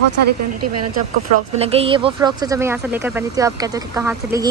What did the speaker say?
बहुत सारी क्वान्टिटी में ना जो आपको फ्रॉक्स मिलेंगे। ये वो फ्रॉक्स है जो मैं यहाँ से लेकर पहनी थी, आप कहते हो कि कहाँ से ली।